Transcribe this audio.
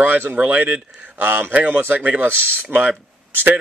Horizon related. Hang on one second, make my standard.